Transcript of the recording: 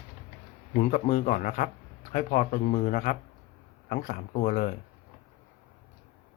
หมุนกับมือก่อนนะครับ ให้พอตึงมือนะครับ ทั้ง 3 ตัวเลย